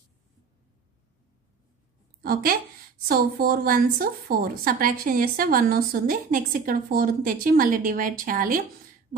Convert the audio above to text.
Okay, so 4 ones 4, subtraction చేస్తే 1 వస్తుంది. Next ఇక్కడ 4 తెచ్చి మళ్ళీ డివైడ్ చేయాలి.